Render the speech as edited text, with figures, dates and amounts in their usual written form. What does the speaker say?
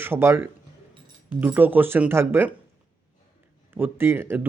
সবার দুটো কোশ্চেন থাকবে, প্রতি।